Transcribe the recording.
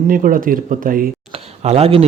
కూడా తీరిపోతాయి. అలాగే.